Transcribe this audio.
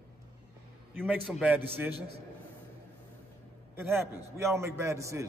You make some bad decisions. It happens. We all make bad decisions.